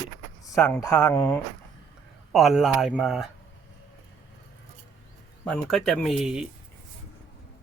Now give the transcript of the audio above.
สั่งทาง ออนไลน์มา มันก็จะมี